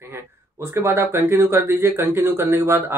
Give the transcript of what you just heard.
हैं। उसके बाद आप कंटिन्यू कर दीजिए। कंटिन्यू करने के बाद।